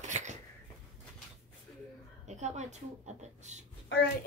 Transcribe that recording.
I got my two epics. Alright.